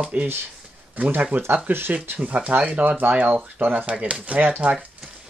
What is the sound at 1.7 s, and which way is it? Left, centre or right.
Speech, right.